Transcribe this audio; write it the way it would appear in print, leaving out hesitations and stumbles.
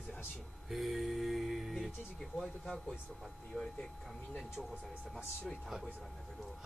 ズらしいの。で、一時期ホワイトターコイズとかって言われて、みんなに重宝されてた真っ白いターコイズなんだけど、